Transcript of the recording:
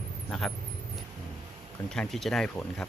นะครับ ค่อนข้างที่จะได้ผลครับ